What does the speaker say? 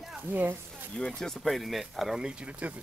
Yes. You anticipating that. I don't need you to anticipate.